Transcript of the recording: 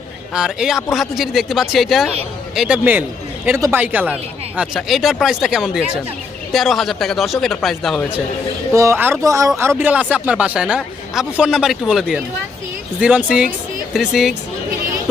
আর এই আপুর হাতে যেটি দেখতে পাচ্ছি, এটা মেল, এটা তো বাই কালার। আচ্ছা, এটার প্রাইসটা কেমন দিয়েছেন? 13,000 টাকা দর্শক, এটার প্রাইস দেওয়া হয়েছে। তো আরো বিড়াল আছে আপনার বাসায় না? আপু, ফোন নাম্বার একটু বলে দিয়েন। 01636।